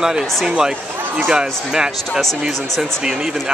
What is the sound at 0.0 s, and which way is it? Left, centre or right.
Speech, centre.